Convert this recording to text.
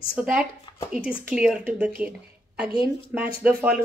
So that it is clear to the kid. Again, match the following.